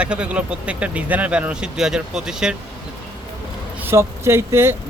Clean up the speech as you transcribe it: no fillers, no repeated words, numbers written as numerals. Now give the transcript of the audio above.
দেখাবো এগুলো প্রত্যেকটা ডিজাইনের বেনারসি 2025-এর সবচাইতে।